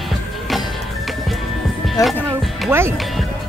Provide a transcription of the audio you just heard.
I was gonna wait.